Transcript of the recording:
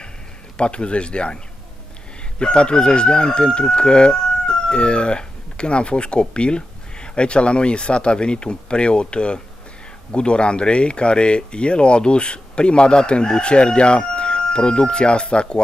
40 de ani. De 40 de ani pentru că când am fost copil, aici la noi în sat a venit un preot, Gudor Andrei, care el a adus prima dată în Bucerdea producția asta cu